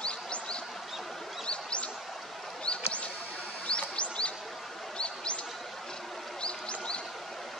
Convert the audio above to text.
(no speech)